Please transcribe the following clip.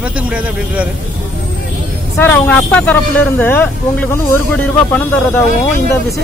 ஏற்றுக்க முடியாது அப்படின்றாரு. சார், அவங்க அப்பா தரப்புல இருந்து உங்களுக்கு வந்து 1 கோடி ரூபாய் பணம் தர்றதாகவும் இந்த விஷயம்.